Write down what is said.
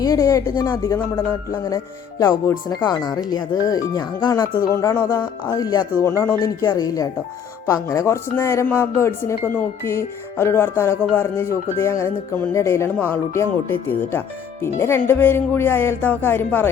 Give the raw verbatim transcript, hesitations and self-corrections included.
ഈയിടെയായിട്ട് ഞാൻ അധികം നമ്മുടെ നാട്ടിൽ അങ്ങനെ ലവ് ബേർഡ്സിനെ കാണാറില്ല. അത് ഞാൻ കാണാത്തത് കൊണ്ടാണോ അതോ ഇല്ലാത്തത് കൊണ്ടാണോ എന്ന് എനിക്കറിയില്ല കേട്ടോ. അപ്പം അങ്ങനെ കുറച്ച് നേരം ആ ബേർഡ്സിനെയൊക്കെ നോക്കി അവരോട് വർത്താനമൊക്കെ പറഞ്ഞ് ചോക്കുതേ അങ്ങനെ നിൽക്കുന്നതിന്റെ ഇടയിലാണ് മാളൂട്ടി അങ്ങോട്ട് എത്തിയത് കേട്ടോ. പിന്നെ രണ്ടുപേരും കൂടി അയാളത്തെ ആ കാര്യം പറയാം.